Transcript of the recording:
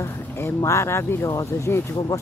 É maravilhosa, gente. Vou mostrar.